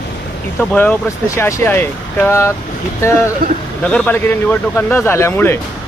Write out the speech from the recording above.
इथं भयावह परिस्थिती अशी आहे का इथं नगरपालिकेच्या निवडणुका न झाल्यामुळे.